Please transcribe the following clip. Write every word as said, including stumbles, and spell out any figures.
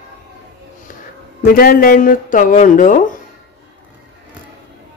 Middle line ತಗೊಂಡು.